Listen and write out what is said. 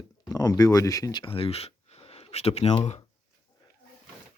No, było 10, ale już przytopniało.